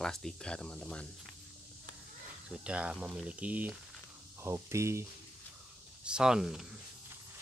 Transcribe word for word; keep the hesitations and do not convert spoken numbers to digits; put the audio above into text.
Kelas tiga teman-teman. Sudah memiliki hobi sound.